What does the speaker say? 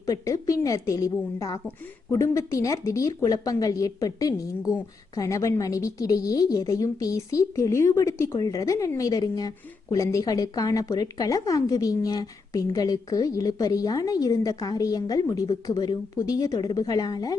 ஏற்பட்டு பின்னர் தெளிவு உண்டாகும். குடும்பத்தினர் திடீர் குழப்பங்கள் ஏற்பட்டு நீங்கும். கணவன் மனைவிக்கிடையே எதையும் பேசி தெளிவுபடுத்திக் கொள்றது நன்மை தருங்க. குழந்தைகளுக்கான பொருட்களை வாங்குவீங்க. பெண்களுக்கு இழுபறியான இருந்த காரியங்கள் முடிவுக்கு வரும். புதிய தொடர்புகளால